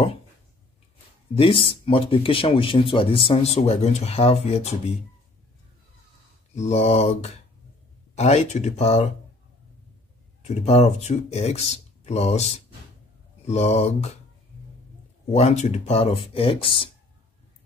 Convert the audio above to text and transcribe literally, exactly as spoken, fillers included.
This multiplication will change to addition, so we are going to have here to be log I to the power to the power of two x plus log one to the power of x.